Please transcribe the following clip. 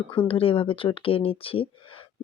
কিছুক্ষণ ধরে এভাবে চটকিয়ে নিচ্ছি।